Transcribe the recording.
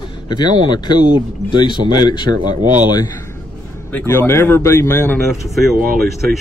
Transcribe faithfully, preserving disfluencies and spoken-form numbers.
If y'all want a cool Diesel Medic shirt like Wally, you'll Be cool like never be man enough to fill Wally's t-shirt.